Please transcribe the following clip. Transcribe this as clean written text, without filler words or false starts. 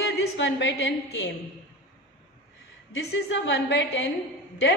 This 1 by 10 came. This is the 1 by 10 depth.